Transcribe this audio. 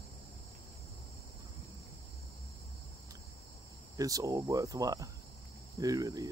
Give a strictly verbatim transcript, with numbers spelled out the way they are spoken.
It's all worthwhile. It really